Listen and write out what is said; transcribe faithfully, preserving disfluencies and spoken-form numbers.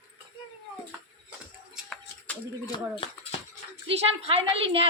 এদিকে ভিডিও করো। কৃষাণ ফাইনালি।